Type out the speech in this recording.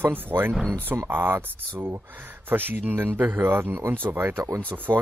Von Freunden zum Arzt, zu verschiedenen Behörden und so weiter und so fort.